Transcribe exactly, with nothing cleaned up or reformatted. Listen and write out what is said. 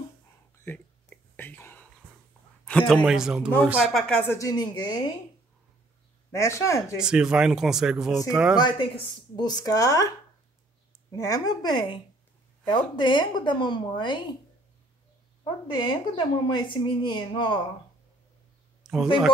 Ei, ei. O tamanhozão do urso. Não Vai pra casa de ninguém. Né, Xande? Se vai, não consegue voltar. Se vai, tem que buscar. Né, meu bem? É o dengo da mamãe. É o dengo da mamãe esse menino, ó. Não tem.